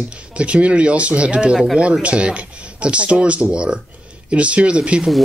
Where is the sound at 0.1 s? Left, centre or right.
Right.